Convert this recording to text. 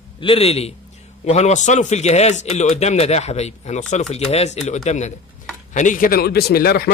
لل relay، وهنوصله في الجهاز اللي قدامنا ده يا حبايبي، هنوصله في الجهاز اللي قدامنا ده. هنيجي كده نقول بسم الله الرحمن.